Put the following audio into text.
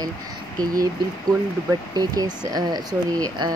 कि ये बिल्कुल दुपट्टे के सॉरी।